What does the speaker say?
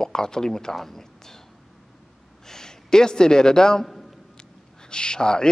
و قاتڵی متعمد. ئێستێ لێرەدا شاعیر.